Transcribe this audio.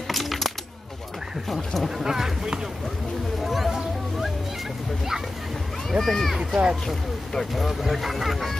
Это не считается. Так, надо.